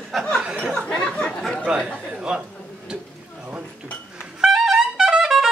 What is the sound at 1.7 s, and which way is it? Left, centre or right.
Speech, centre.